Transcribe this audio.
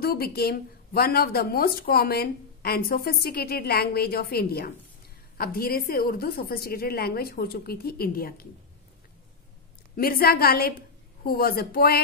Became one of the most common and sophisticated language of India. अब धीरे से Urdu sophisticated language हो चुकी थी इंडिया की। Mirza Ghalib, who was a poet.